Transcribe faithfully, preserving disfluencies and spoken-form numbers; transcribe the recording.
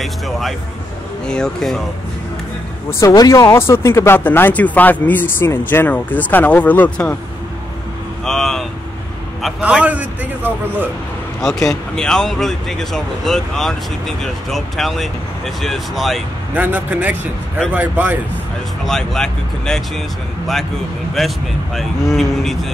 They still hyphy. Yeah, okay. So, So what do y'all also think about the nine two five music scene in general? Because it's kind of overlooked, huh? Um, I feel like I don't even think it's overlooked. Okay. I mean, I don't really think it's overlooked. I honestly think there's dope talent. It's just like not enough connections. Everybody biased. I just feel like lack of connections and lack of investment. Like mm. people need to